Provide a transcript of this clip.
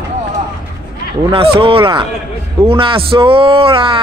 Una sola, una sola.